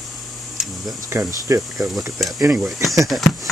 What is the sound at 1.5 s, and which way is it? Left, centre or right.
Speech, right.